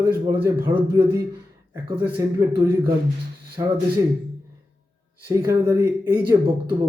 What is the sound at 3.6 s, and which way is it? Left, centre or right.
Speech, centre.